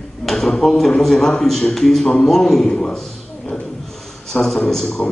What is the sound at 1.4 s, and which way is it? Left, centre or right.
A man's voice, centre.